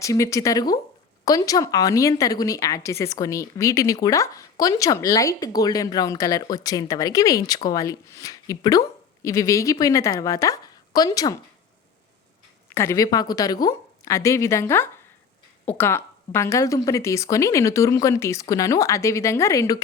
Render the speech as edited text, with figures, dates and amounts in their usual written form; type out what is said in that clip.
పచ్చిమిర్చి తరుగు, కొంచెం ఆనియన్ తరుగుని యాడ్ చేసేసుకొని వీటిని కూడా కొంచెం light golden brown colour వచ్చేంత వరకు వేయించుకోవాలి. ఇప్పుడు ఇవి వేగిపోయిన తర్వాత కొంచెం కరివేపాకు తరుగు, అదేవిధంగా ఒక బంగాళదుంపని తీసుకొని నేను తురుముకొని తీసుకున్నాను. అదేవిధంగా 2